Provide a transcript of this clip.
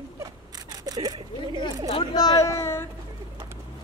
Good night.